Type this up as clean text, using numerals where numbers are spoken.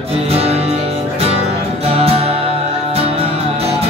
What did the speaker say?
Be.